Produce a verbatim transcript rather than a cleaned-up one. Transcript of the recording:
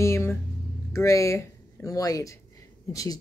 Cream, gray, and white. And she's